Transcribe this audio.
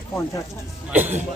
50।